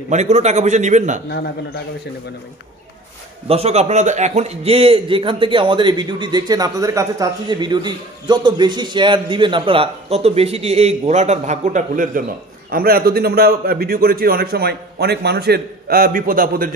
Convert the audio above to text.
মানে কোনো টাকা পয়সা নেবেন না? না না, কোনো টাকা পয়সা নেবো না ভাই। দর্শক, আপনারা এখন যে যেখান থেকে আমাদের এই ভিডিওটি দেখছেন, আপনাদের কাছে চাচ্ছি যে ভিডিওটি যত বেশি শেয়ার দিবেন আপনারা, তত বেশিটি এই ঘোড়াটার ভাগ্যটা খোলের জন্য। আমরা এতদিন ভিডিও করেছি, অনেক সময় অনেক মানুষের বিপদ আপদের।